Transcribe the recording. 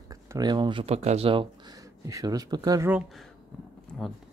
который я вам уже показал. Еще раз покажу. Вот.